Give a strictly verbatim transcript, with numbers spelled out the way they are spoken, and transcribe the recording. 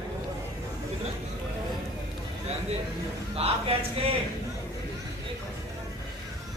बाप कैच के।